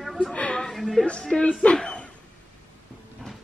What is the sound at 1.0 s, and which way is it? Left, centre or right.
Speech, left.